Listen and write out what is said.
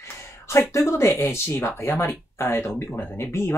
はい。ということで、C は誤り。ごめんなさいね。B は